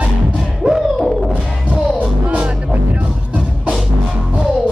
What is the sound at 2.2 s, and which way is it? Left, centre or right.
Music, right.